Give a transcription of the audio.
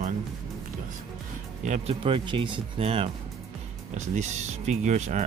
Because you have to purchase it now, because these figures are